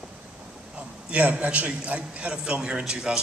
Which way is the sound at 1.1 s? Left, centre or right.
Right.